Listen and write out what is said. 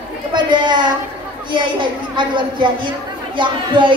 Kepada Kiai Haji Anwar Zahid yang baik.